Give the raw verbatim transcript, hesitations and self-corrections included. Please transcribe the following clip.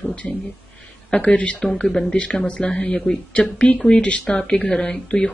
हो जाएंगे। अगर रिश्तों के बंदिश का मसला है या कोई, जब भी कोई रिश्ता आपके घर आए तो ये।